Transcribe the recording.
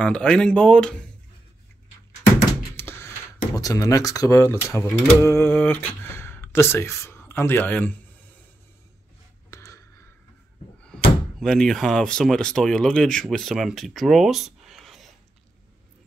And ironing board. What's in the next cupboard? Let's have a look. The safe and the iron. Then you have somewhere to store your luggage with some empty drawers.